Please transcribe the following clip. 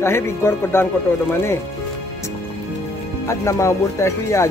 Sa heɓi gorko dankotooɗo ma ne, aduna ma o ɓurtay tun yaaju.